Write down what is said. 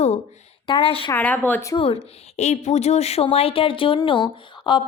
তারা সারা বছর এই পুজোর সময়টার জন্য।